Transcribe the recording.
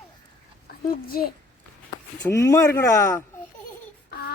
5. சும்மா இருக்குடா.